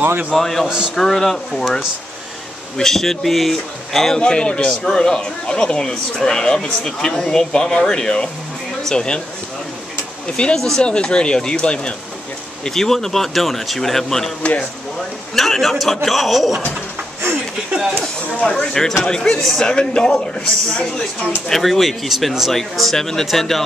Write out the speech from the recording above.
Long as you don't screw it up for us, we should be A-OK to go. Screw it up. I'm not the one that's screwing it up. It's the people who won't buy my radio. So him? If he doesn't sell his radio, do you blame him? Yeah. If you wouldn't have bought donuts, you would have money. Yeah. Not enough to go! Every time I spent $7. Every week he spends like $7 to $10.